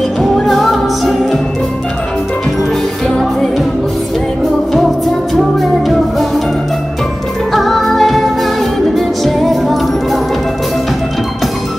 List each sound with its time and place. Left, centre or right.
0.5 s music: centre
3.1 s music: centre
5.3 s music: centre
7.5 s music: centre